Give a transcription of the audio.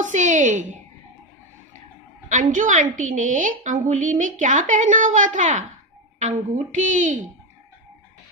से। अंजू आंटी ने अंगुली में क्या पहना हुआ था? अंगूठी।